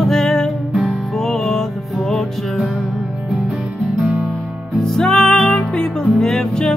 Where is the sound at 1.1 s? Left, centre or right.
Centre.